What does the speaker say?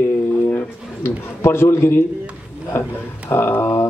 Prajwal Giri.